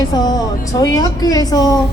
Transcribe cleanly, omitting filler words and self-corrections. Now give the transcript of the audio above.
그래서 저희 학교에서.